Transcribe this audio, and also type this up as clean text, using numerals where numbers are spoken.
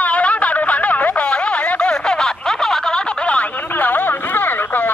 我諗大部分都唔好過，因為咧嗰度濕滑，如果濕滑嘅話就比較危險啲啊！我唔主張人哋過。